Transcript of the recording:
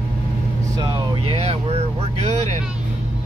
So yeah, we're good, and